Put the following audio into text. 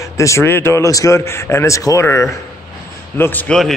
This rear door looks good, and this quarter looks good.